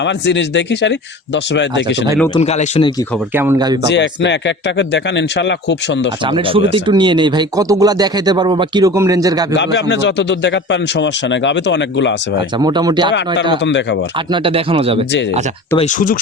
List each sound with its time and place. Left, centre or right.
0.0 s speech: left
2.3 s speech: left
3.3 s speech: centre
3.8 s speech: left
6.2 s speech: right
9.9 s speech: left
12.5 s speech: centre
13.7 s speech: left
14.3 s speech: right
15.8 s speech: left